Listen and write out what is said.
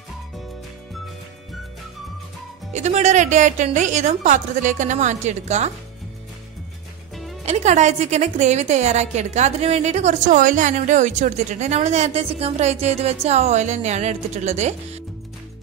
ഇതും ഇവിടെ റെഡി ആയിട്ടുണ്ട്. ഇതും പാത്രത്തിലേക്ക് തന്നെ മാറ്റിയെടുക്കുക. ഇനി കടായി ചിക്കന്റെ ഗ്രേവി തയ്യാറാക്കിയെടുക്കുക. അതിന് വേണ്ടിയിട്ട് കുറച്ച് ഓയിൽ ഞാനിവിടെ ഒഴിച്ചു കൊടുത്തിട്ടുണ്ട്. നമ്മൾ നേരത്തെ ചിക്കൻ ഫ്രൈ ചെയ്ത് വെച്ച ആ ഓയിൽ തന്നെയാണ് എടുത്തിട്ടുള്ളത്.